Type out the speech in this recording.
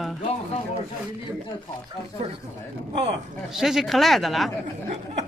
让我好好学习，你再考，学习可来的。学习可来的了。